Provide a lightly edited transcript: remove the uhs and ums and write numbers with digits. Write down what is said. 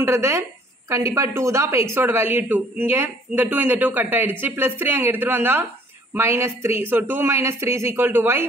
கண்டிப்பாக 2 தான். அப்போ எக்ஸோட வேல்யூ 2. இங்கே இந்த 2 இந்த 2 கட் ஆயிடுச்சு. ப்ளஸ் 3 அங்கே எடுத்துகிட்டு வந்தால் minus 3. So 2 minus 3 is equal to y.